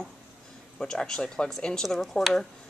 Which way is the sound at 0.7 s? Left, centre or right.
Centre.